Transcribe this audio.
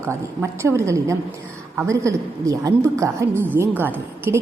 மற்றவர்களிடம் அவர்களுடைய அன்புக்காக நீ ஏங்காதே.